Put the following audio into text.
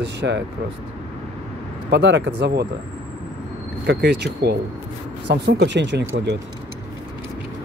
Защищает просто. Подарок от завода. Как и чехол. Samsung вообще ничего не кладет.